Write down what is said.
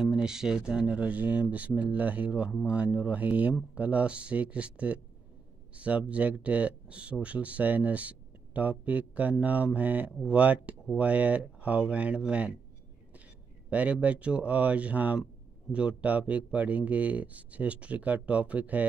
मिनश्शैतानिर्रजीम। बिस्मिल्लाहिर्रहमानिर्रहीम। Class 6th, subject social science, topic का नाम है what, where, how and when। प्यारे बच्चों, आज हम जो टॉपिक पढ़ेंगे हिस्ट्री का टॉपिक है।